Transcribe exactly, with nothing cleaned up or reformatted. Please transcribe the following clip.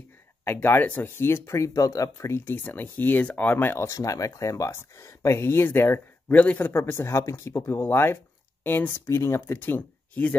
I got it, so he is pretty built up pretty decently. He is on my Ultra Nightmare Clan Boss. But he is there really for the purpose of helping keep people alive and speeding up the team. He's there.